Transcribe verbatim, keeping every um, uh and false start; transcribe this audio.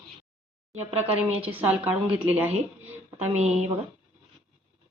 या प्रकारे मी याचे साल काढून घेतलेले आहे. आता मी बघा.